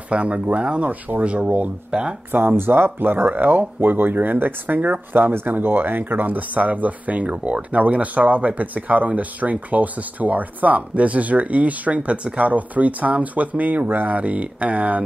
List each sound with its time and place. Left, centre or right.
0.1 s speech: right
0.8 s speech: right
1.2 s speech: right
1.9 s speech: right
2.3 s speech: right
5.1 s speech: right
14.1 s speech: right